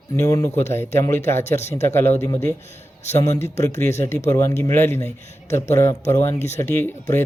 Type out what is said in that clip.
निवडणूक होत आहे, त्यामुळे त्या आचारसंहिता कालावधीमध्ये संबंधित प्रक्रियेसाठी परवानगी मिळाली नाही तर परवानगीसाठी प्रयत्न.